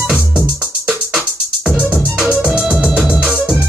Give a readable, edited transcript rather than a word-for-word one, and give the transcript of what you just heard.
(no speech)